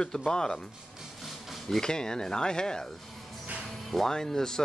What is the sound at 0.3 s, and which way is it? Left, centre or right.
Speech, centre.